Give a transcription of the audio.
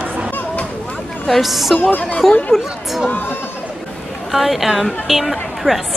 Det här är så coolt! I am impressed.